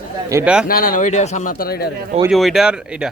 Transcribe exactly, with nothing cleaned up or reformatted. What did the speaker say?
এটা? না না না, ওইটা সামনে তারা এটা। ওই যে ওইটার এটা।